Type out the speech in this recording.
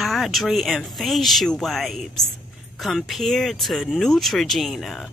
Hydrating facial wipes compared to Neutrogena.